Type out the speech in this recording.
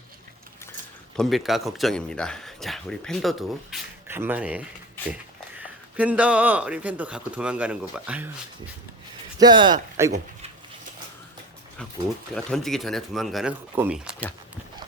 덤빌까 걱정입니다. 자, 우리 팬더도 간만에, 예. 팬더, 우리 팬더 갖고 도망가는 거 봐. 아유. 자, 아이고. 갖고 제가 던지기 전에 도망가는 흑곰이. 자.